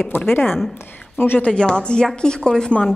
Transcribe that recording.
Pod videem. Můžete dělat z jakýchkoliv mandlí.